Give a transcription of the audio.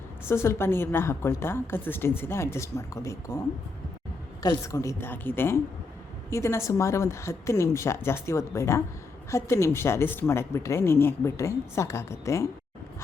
So ಸ್ವಲ್ಪ ನೀರನ್ನ ಹಾಕ್ಕೊಳ್ತಾ ಕನ್ಸಿಸ್ಟೆನ್ಸಿನ ಅಡ್ಜಸ್ಟ್ ಮಾಡ್ಕೋಬೇಕು. ಕಲಿಸ್ಕೊಂಡಿದ್ದಾಗಿದೆ. ಇದನ್ನು ಸುಮಾರು ಒಂದು 10 ನಿಮಿಷ, ಜಾಸ್ತಿ ಹೊತ್ತು ಬೇಡ, 10 ನಿಮಿಷ ರೆಸ್ಟ್ ಮಾಡೋಕ್ಕೆ ಬಿಟ್ಟರೆ, ನೆನೆಯಕ್ಕೆ ಬಿಟ್ಟರೆ ಸಾಕಾಗುತ್ತೆ.